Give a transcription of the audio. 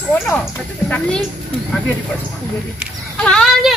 Seronok. Lepas tu saya takut. Biar dia buat suku biar dia. Alah, dia.